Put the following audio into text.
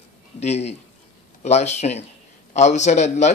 the live stream. I will say that live.